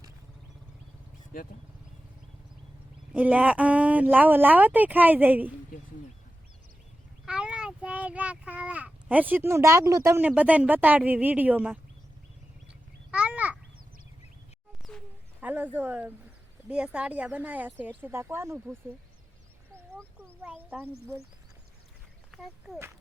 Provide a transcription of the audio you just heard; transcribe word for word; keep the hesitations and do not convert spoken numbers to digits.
એટલે અ, લાવો લાવો તો ખાઈ જવી. હર્ષિતનું ડાગલું તમને બધાને બતાડવી વિડીયોમાં. હાલો, જો બે સાડિયા બનાયા છે. હર્ષિતા, કોનું ભૂસે? તાણી બોલ.